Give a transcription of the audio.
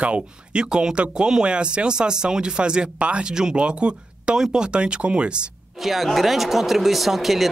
E conta como é a sensação de fazer parte de um bloco tão importante como esse. Que a grande contribuição que ele